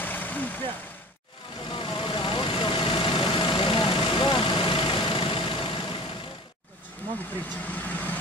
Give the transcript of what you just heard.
Da. Malo ovde auto. Mogu pričati.